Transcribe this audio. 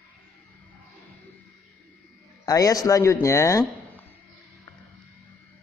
Ayat selanjutnya.